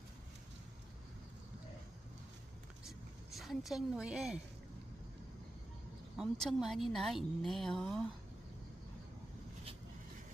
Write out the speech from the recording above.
산책로에 엄청 많이 나 있네요.